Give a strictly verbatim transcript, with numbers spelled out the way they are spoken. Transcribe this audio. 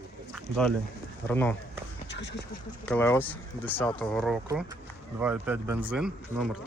Далі Renault Koleos десятого року, два і п'ять бензин, номер.